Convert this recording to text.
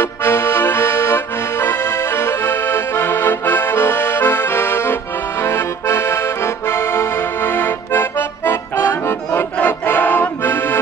Tam pod Tatrami.